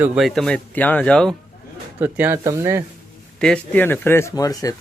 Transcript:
ભાઈ, તમે ત્યાં જાઓ તો ત્યાં તમને ટેસ્ટી અને ફ્રેશ મળશે.